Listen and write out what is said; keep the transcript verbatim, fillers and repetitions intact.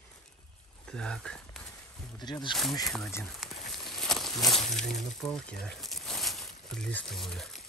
Так, и вот рядышком еще один. Но это уже не на палке, а под листвой.